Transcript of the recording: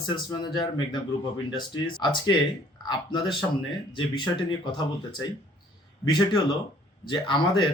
Sales manager, মেঘনা group of industries. আজকে আপনাদের সামনে যে বিষয়টি নিয়ে কথা বলতে চাই, বিষয়টি হলো যে আমাদের